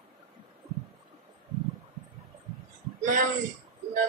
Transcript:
Ma'am.